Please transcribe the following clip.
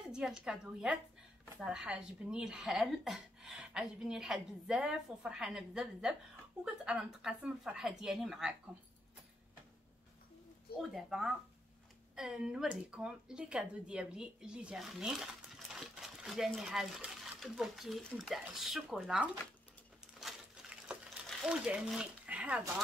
ديال الكادويات. صراحة عجبني الحال، عجبني الحال بزاف وفرحانه بزاف بزاف، وقلت أنا نتقاسم الفرحة ديالي معاكم. ودابا نوريكم les cadeaux ديالي اللي جاني. جاني هاد البوكي نتاع الشوكولا، وجاني هذا.